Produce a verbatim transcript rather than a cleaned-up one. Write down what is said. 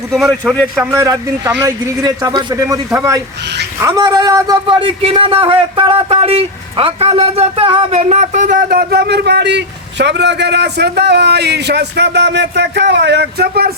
তোমার শরীরের চামড়ায় রাত দিন কামড়ায়, গিরে গিরে চাপায়, পেটের মধ্যে থাবাই। আমার এই আজব বাড়ি কিনা না হয়ে তাড়াতাড়ি অকালে যেতে হবে না তো দাদা জমির বাড়ি। সব রোগের আছে দাওয়াই, সস্তা দামেতে খাওয়াই একশো।